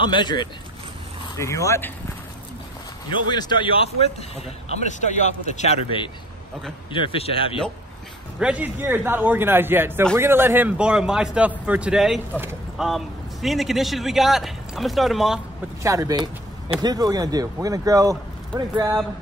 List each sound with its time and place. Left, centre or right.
0.0 s speech: centre
3.3 s speech: centre
8.4 s a man's voice: centre